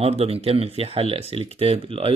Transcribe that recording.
النهارده بنكمل فيه حل أسئلة كتاب.